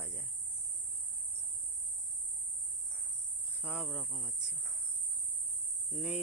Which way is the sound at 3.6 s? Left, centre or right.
Centre.